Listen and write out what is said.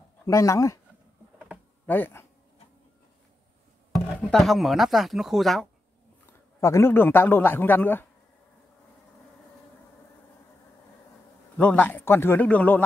Hôm nay nắng này. Đấy. Chúng ta không mở nắp ra cho nó khô ráo. Và cái nước đường ta cũng lộn lại không gian nữa. Lộn lại, còn thừa nước đường lộn lại.